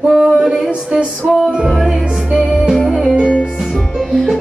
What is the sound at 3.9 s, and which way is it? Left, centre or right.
Music, centre.